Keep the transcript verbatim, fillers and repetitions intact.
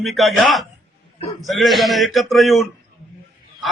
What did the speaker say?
भूमिका घ्या, सगळेजण एकत्र येऊन.